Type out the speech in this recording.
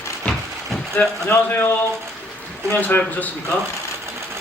네, 안녕하세요. 공연 잘 보셨습니까?